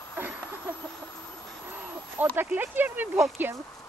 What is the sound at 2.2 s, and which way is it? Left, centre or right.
Speech, right.